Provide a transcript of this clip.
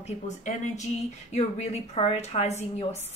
People's energy. You're really prioritizing yourself.